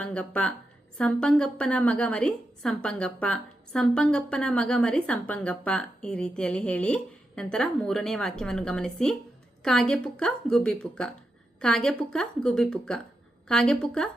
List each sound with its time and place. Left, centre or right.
0.0 s a woman's voice: centre